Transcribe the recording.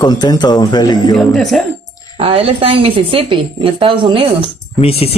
Contento, don Félix. ¿De dónde es él? Ah, él está en Mississippi, en Estados Unidos. Mississippi.